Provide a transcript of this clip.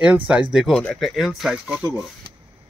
L size দেখুন, একটা L size কত বড়।